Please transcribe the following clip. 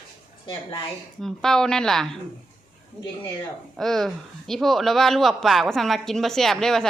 แซ่บหลาย เป่านั่นล่ะ เย็นเลยแล้ว เออ อีโพแล้วว่าลวกปากว่าซั่นว่ากินบ่แซ่บเลยว่าซั่น